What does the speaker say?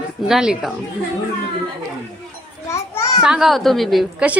झाली का? सांगा हो तुम्ही बी कशी.